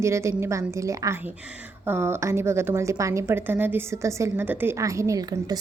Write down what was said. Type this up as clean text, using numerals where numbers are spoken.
मंदिरं त्यांनी बांधलेले आहे. आणि बघा, तुम्हाला ते पाणी पडताना दिसत असेल ना, तर ते आहे नीलकंठ.